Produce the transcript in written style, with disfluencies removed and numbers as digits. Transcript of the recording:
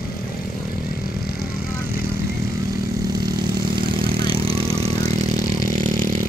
(no speech)